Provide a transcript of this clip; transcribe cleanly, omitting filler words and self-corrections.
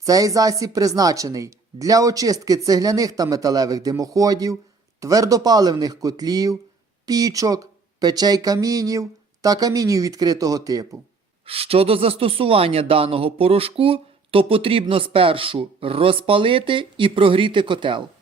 Цей засіб призначений для очистки цегляних та металевих димоходів, твердопаливних котлів, пічок, печей камінів та камінів відкритого типу. Щодо застосування даного порошку, то потрібно спершу розпалити і прогріти котел.